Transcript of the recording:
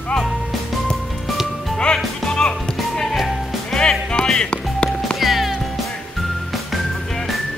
Kal. Dön, tut onu. Evet, daha iyi. Evet. Hazır.